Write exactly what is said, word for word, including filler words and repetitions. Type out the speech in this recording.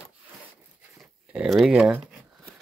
There we go.